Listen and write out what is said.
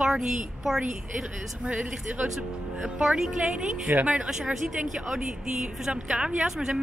Party, zeg maar, licht erotische partykleding. Ja. Maar als je haar ziet, denk je, oh, die verzamelt cavia's. Maar zij